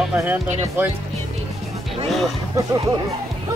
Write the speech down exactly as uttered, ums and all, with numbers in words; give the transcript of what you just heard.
My hand on your plate.